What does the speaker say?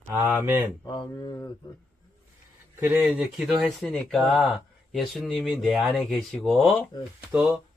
아멘. 아멘. 그래, 이제 기도했으니까 예수님이 내 안에 계시고 또.